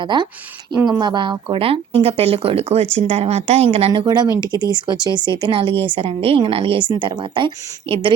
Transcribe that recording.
కదా. ఇంకా మా బావ కూడా ఇంకా పెళ్లి కొడుకు వచ్చిన తర్వాత ఇంకా నన్ను కూడా ఇంటికి తీసుకొచ్చేసి అయితే నలుగేశారండి. ఇంకా నలుగేసిన తర్వాత ఇద్దరు.